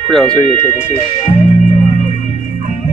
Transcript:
Forgot I was videotaping too.